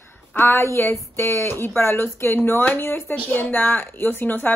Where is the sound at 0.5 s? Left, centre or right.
Left.